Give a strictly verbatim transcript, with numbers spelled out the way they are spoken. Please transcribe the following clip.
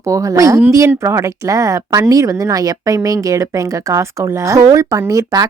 போகல. இந்தியன் ப்ராடக்ட்ல பன்னீர் வந்து நான் எப்பயுமே இங்கே எடுப்பேன். எங்க காஸ்கோல ஹோல் பன்னீர் பேக்.